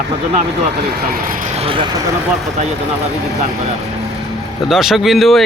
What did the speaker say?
আপনার জন্য আমি দোয়া করি ইনশাআল্লাহ, আপনার ব্যবসার জন্য বরকত আইয়ে যেন আল্লাহ রিজিক দান করে। তো দর্শক বিন্দু।